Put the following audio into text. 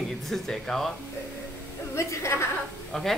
你吃雪糕啊。不知道。 OK。